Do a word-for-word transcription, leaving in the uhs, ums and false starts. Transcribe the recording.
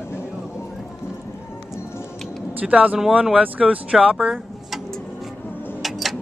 two thousand one West Coast Chopper.